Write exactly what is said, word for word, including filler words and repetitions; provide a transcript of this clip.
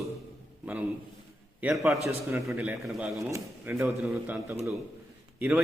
మనం ఏర్పాటు చేసుకున్నటువంటి లేఖన భాగము రెండవ దినవృత్తాంతములు ఇరవై.